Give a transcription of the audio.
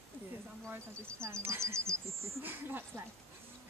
Because otherwise I just turn like that's left.